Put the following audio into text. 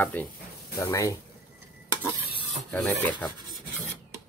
ครับนี่เครื่องใน เครื่องในเป็ดครับ